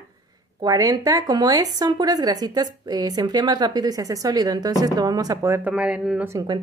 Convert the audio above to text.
40, como es, son puras grasitas, se enfría más rápido y se hace sólido, entonces lo vamos a poder tomar en unos 50.